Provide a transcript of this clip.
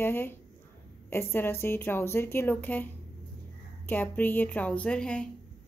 है। इस तरह से ये ट्राउज़र की लुक है। कैपरी ये ट्राउज़र है।